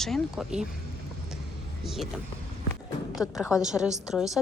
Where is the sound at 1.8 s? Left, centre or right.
Centre.